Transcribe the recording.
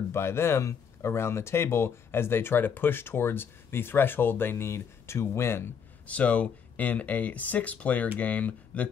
By them around the table as they try to push towards the threshold they need to win. So in a 6-player game, the